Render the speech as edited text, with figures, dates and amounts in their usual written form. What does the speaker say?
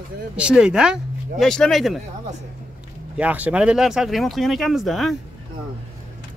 Ishlaydi, ha? Yo ishlamaydimi? Hammasi. Yaxshi. Mana bu yerlar sal remont qilgan ekanmiz-da, ha? Ha.